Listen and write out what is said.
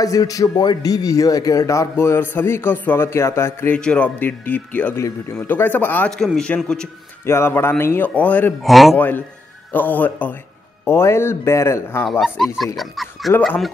It's your boy DV here, aka Dark Boy, और सभी का स्वागत किया जाता है creature of the deep की अगली वीडियो में। तो गाइस अब आज का मिशन कुछ ज़्यादा बड़ा नहीं है और ऑयल बैरल, हाँ बस यही सही है। मतलब।